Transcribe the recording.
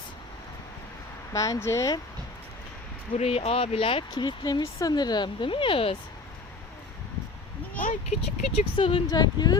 Bence burayı abiler kilitlemiş sanırım. Değil mi Yağız? Ay küçük küçük salıncak Yağız.